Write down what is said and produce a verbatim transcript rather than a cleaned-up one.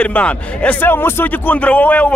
Imana. Ese umunsi w'igikundiro wowe?